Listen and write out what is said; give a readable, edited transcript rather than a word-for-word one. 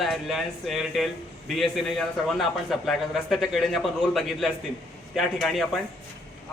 Reliance, Airtel, BSNL यांना सर्वांना आपण सप्लाय करतो. रस्त्याच्या कडेने आपण रोल बघितले असतील, त्या ठिकाणी आपण.